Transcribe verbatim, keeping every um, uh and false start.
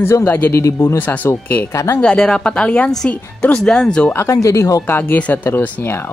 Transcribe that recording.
Danzo nggak jadi dibunuh Sasuke karena nggak ada rapat aliansi. Terus Danzo akan jadi Hokage seterusnya.